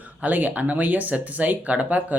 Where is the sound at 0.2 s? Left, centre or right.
Right.